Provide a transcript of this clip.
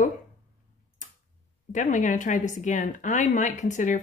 Definitely going to try this again. I might consider